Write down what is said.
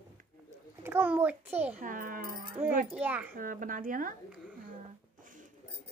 तो मोचे। हाँ, बना दिया। हाँ, बना दिया ना। हाँ।